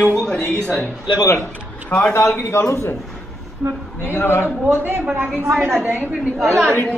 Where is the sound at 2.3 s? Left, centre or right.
Left.